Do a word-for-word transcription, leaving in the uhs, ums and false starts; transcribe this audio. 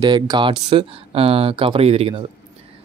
Guards cover ചെയ്തിരിക്കുന്നത്.